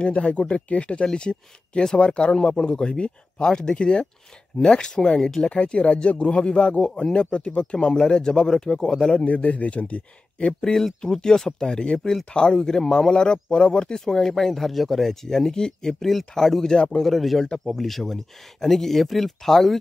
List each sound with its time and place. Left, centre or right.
0.0 s speech: left
9.3 s speech: left
10.6 s speech: centre